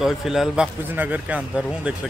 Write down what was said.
तो फिलहाल बापूजी नगर के अंदर हूँ, देख सकते।